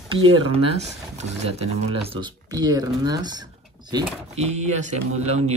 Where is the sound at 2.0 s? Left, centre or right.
Centre.